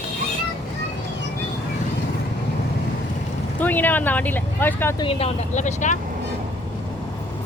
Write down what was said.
தூங்கினே வந்தான் வண்டியில். பவிஷ்கா தூங்கிட்டு தான் வந்தான். இல்லை பவிஷ்கா?